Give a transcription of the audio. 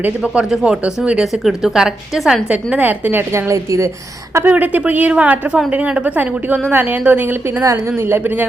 ഇവിടെ എത്തിയപ്പോൾ കുറച്ച് ഫോട്ടോസും വീഡിയോസൊക്കെ എടുത്തു. കറക്റ്റ് സൺസെറ്റിന്റെ നേരത്തെ തന്നെയായിട്ട് ഞങ്ങൾ എത്തിയത്. അപ്പോൾ ഇവിടെ എത്തിയപ്പോൾ ഈ ഒരു വാട്ടർ ഫൗണ്ടൈൻ കണ്ടപ്പോൾ സനുക്കുട്ടിക്ക് ഒന്ന് നനയാൻ തോന്നിയെങ്കിൽ പിന്നെ നനഞ്ഞൊന്നുമില്ല. പിന്നെ ഞങ്ങൾ